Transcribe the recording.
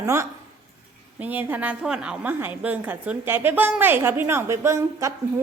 เนาะ แม่ใหญ่ธนาธรเอามาให้เบิ่งค่ะ สนใจไปเบิ่งได้ค่ะพี่น้อง ไปเบิ่งกับหู